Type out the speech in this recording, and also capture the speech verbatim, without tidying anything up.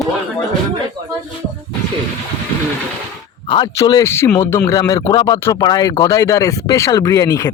আজ চলে এসেছি মধ্যমগ্রামের কোড়াপাত্র পাড়ায় গদাইদার স্পেশাল বিরিয়ানি খেতে।